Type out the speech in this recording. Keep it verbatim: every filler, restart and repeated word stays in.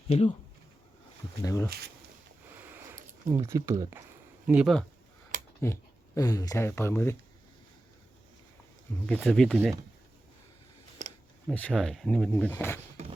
ไม่รู้ ไหนไม่รู้ มีที่เปิด นี่ป่ะ นี่ เออ ใช่ ปล่อยมือดิ เป็นสวิตช์อยู่นี่ ไม่ใช่ นี่มันเป็น